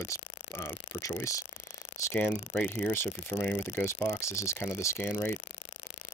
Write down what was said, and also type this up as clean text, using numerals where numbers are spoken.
It's for choice. Scan right here. So if you're familiar with the Ghost Box, this is kind of the scan rate.